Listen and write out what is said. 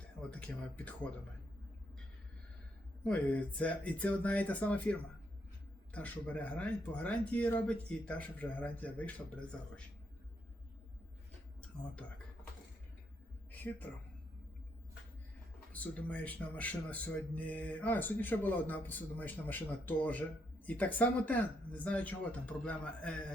От такими підходами. Ну і це одна і та сама фірма. Та, що бере по гарантії робить, і та, що вже гарантія вийшла, бере за гроші. Отак. Хитро. Посудомиючна машина сьогодні. А, сьогодні ще була одна посудомиючна машина теж. І так само тен. Не знаю чого там проблема.